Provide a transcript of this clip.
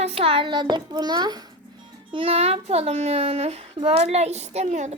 Tasarladık bunu. Ne yapalım yani? Böyle istemiyorduk.